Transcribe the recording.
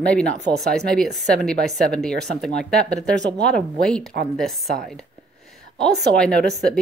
Maybe not full size, maybe it's 70 by 70 or something like that, but there's a lot of weight on this side. Also, I noticed that